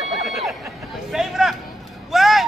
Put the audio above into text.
Save it up. Wait.